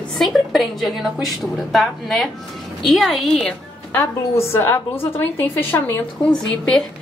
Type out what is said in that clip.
Sempre prende ali na costura, tá? Né? E aí, a blusa também tem fechamento com zíper.